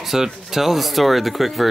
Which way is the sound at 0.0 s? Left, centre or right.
Centre.